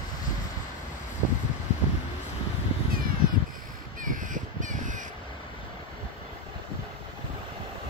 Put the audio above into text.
(no speech)